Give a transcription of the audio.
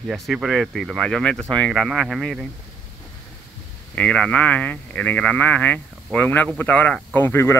Y así por el estilo. Mayormente son engranajes, miren. Engranaje, el engranaje, o en una computadora configuración.